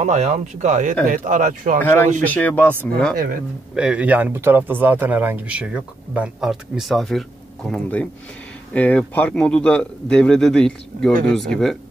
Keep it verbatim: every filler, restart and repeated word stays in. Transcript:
Ayağın gayet Evet. net. Araç şu an çalışır. Herhangi bir şeye basmıyor. Ha, evet. E, Yani bu tarafta zaten herhangi bir şey yok. Ben artık misafir konumdayım. E, park modu da devrede değil gördüğünüz Evet, gibi.